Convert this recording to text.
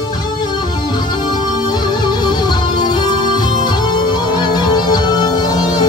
(no speech)